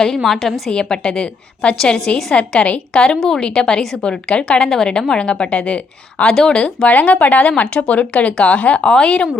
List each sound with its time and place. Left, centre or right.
0.3 s a woman's voice: centre
0.7 s a woman's voice: centre
6.8 s speech: left